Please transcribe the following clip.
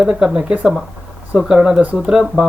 ಕರ್ಣಕ್ಕೆ ಸಮ. ಸೊ ಕರ್ಣದ ಸೂತ್ರ.